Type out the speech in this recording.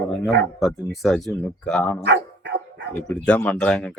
போனாங்க, 10 நிமிஷம் ஆச்சு, இன்னும் காணோம். இப்படி தான் பண்ணுறாங்க.